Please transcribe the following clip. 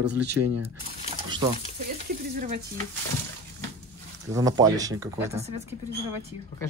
Развлечение. Что? Советский презерватив. Это напалечник какой-то. Это советский презерватив.